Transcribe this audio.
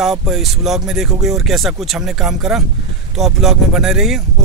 आप इस व्लॉग में देखोगे और कैसा कुछ हमने काम करा, तो आप व्लॉग में बने रहिए।